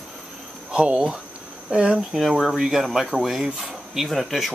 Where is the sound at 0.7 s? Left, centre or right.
Centre.